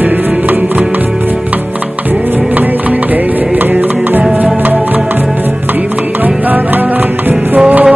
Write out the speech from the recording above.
運命庭園も君のために。